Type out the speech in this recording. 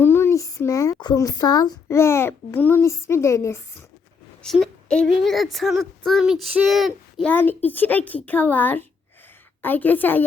Bunun ismi Kumsal ve bunun ismi Deniz. Şimdi evimi de tanıttığım için yani 2 dakika var. Arkadaşlar.